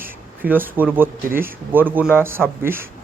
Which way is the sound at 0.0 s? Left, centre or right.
Centre.